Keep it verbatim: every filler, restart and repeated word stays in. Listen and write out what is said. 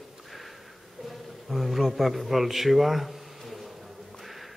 Europa walczyła.